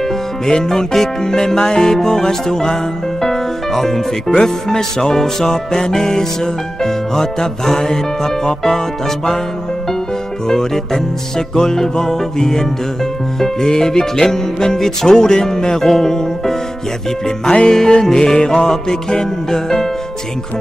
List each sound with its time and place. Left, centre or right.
0.0 s music: centre
10.5 s music: centre
17.6 s music: centre